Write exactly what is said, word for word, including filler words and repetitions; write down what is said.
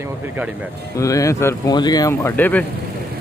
हैं और फिर गाड़ी में बैठते हैं। सर पहुँच गए हम अड्डे पे।